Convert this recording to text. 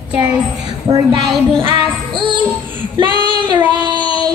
Teachers for guiding us in many ways.